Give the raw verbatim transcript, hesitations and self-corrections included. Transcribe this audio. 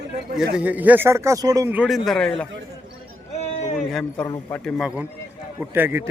याचे हे हे सडका सोडून जोडीन धरायला. बघून घ्या मित्रांनो, पाठीमागून कुट्ट्या गिट्ट्या.